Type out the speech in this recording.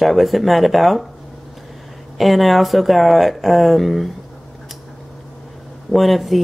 I wasn't mad about. And I also got one of the